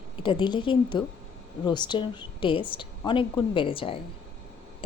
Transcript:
এটা দিলে কিন্তু রোস্টের টেস্ট অনেক গুণ বেড়ে যায়।